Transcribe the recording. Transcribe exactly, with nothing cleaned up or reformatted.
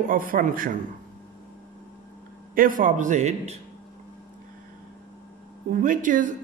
Of function f of z, which is.